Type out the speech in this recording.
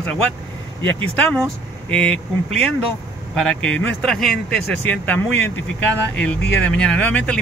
Masahuat. Y aquí estamos cumpliendo para que nuestra gente se sienta muy identificada el día de mañana. Nuevamente.